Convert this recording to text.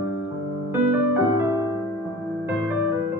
(no speech)